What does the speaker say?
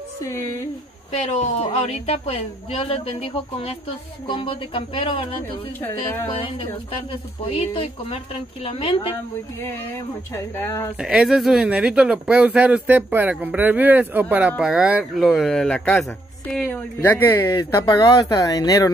Sí. Pero ahorita pues Dios les bendijo con estos combos de campero, ¿verdad? Entonces ustedes pueden degustar de su pollito y comer tranquilamente. Ah, muy bien, muchas gracias. Ese es su dinerito, lo puede usar usted para comprar víveres o para pagar lo de la casa. Sí, muy bien. Ya que está pagado hasta enero.